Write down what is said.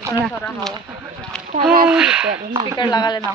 Speaker lagale na.